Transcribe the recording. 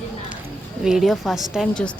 Video first time చూస్తే.